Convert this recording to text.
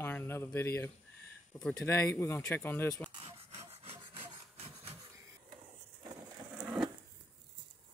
In another video. But for today, we're going to check on this one.